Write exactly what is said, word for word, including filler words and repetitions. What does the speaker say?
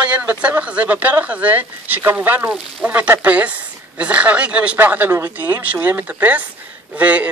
מעניין בצמח הזה, בפרח הזה, שכמובן הוא, הוא מטפס, וזה חריג למשפחת הנוריתיים, שהוא יהיה מטפס, ו...